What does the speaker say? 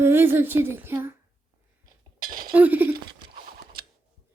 왜 설치되냐?